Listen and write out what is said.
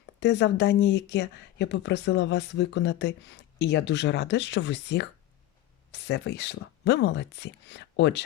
Те завдання, яке я попросила вас виконати, і я дуже рада, що в усіх все вийшло. Ви молодці. Отже,